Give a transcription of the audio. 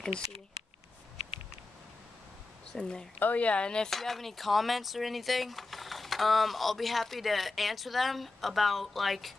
You can see it's in there. Oh yeah, and if you have any comments or anything, I'll be happy to answer them about like